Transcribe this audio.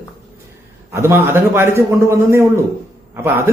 അതങ്ങ് പാലിച്ച് കൊണ്ടുവന്നേ ഉള്ളൂ. അപ്പൊ അതിൽ.